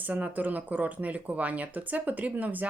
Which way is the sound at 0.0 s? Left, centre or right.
Right.